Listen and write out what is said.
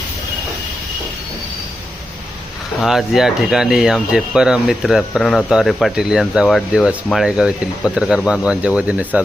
आज या ठिकाणी आमचे परममित्र प्रणव तावरे पाटील यांचा वाढदिवस माळेगाव येथील पत्रकार बांधवांच्या वतीने साजरा.